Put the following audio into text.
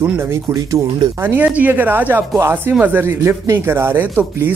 नवी कुड़ी ढूंढ। सानिया जी, अगर आज आपको आसिम अजहर लिफ्ट नहीं करा रहे तो प्लीज।